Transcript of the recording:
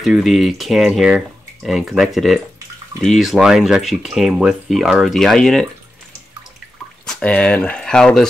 Through the can here and connected it. These lines actually came with the RODI unit. And how this